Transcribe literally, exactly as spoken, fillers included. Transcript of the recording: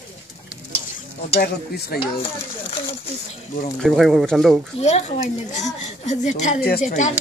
ওটা এখন পিস খাইও গরম। খাইব খাইব খাইব, ঠান্ডা হোক। ইয়ে খাওয়াই না, যেটা যেটা।